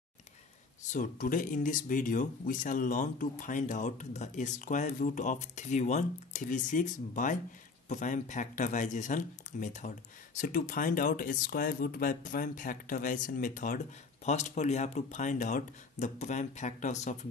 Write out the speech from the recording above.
So today in this video we shall learn to find out the square root of 3136 by prime factorization method. So to find out a square root by prime factorization method, first of all you have to find out the prime factors of